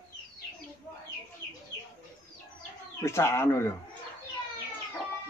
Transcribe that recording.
Wis anu lho.